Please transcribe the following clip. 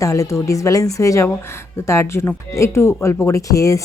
তাহলে তো ডিসব্যালেন্স হয়ে যাব। তো তার জন্য একটু অল্প করে খেয়ে।